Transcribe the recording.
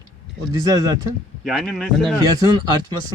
O dizel zaten. Yani mesela Fiyatının artması.